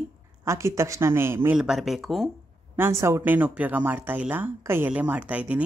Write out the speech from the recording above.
ಹಾಕಿದ ತಕ್ಷಣವೇ ಮೇಲೆ ಬರಬೇಕು. ನಾನು ಸೌಟ್ನೇನು ಉಪಯೋಗ ಮಾಡ್ತಾಯಿಲ್ಲ, ಕೈಯಲ್ಲೇ ಮಾಡ್ತಾಯಿದ್ದೀನಿ.